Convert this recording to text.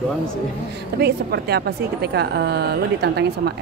Doang sih. Tapi seperti apa sih ketika lo ditantangin sama